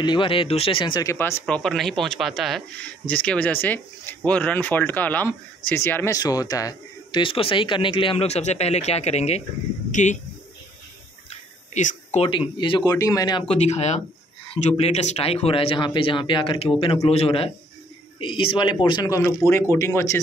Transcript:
Liver है दूसरे sensor के पास प्रॉपर नहीं पहुंच पाता है, जिसके वजह से वो रन फॉल्ट का अलार्म CCR में शो होता है। तो इसको सही करने के लिए हम लोग सबसे पहले क्या करेंगे कि इस कोटिंग, ये जो कोटिंग मैंने आपको दिखाया, जो प्लेट स्ट्राइक हो रहा है जहाँ पे आकर के ओपन और क्लोज हो रहा है, इस वाले पोर्शन को हम लोग पूरे कोटिंग को अच्छे।